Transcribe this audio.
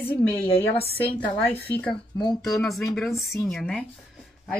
E meia. Aí ela senta lá e fica montando as lembrancinhas, né? Aí